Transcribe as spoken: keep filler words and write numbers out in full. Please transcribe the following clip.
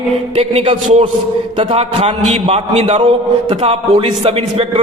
Technical source તથા ખાનગી બાતમીદારો તથા police sub inspector.